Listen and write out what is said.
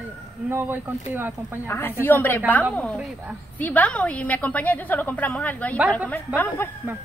No voy contigo a acompañarte. Ah, sí, hombre, vamos. Sí, vamos y me acompañas, yo solo compramos algo ahí para comer. Vamos, pues.